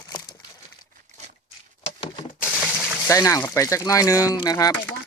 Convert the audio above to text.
ใส่น้ำเข้าไปจักหน้อยหนึ่งนะครับ ได้บ่